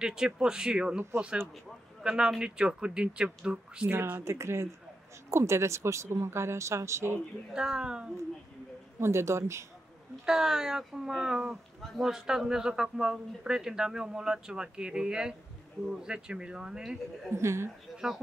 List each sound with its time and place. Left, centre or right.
0.0 s speech: centre
2.0 s speech: centre
3.9 s speech: right
7.5 s speech: centre
9.0 s speech: right
10.2 s speech: centre
17.3 s speech: right
17.9 s speech: centre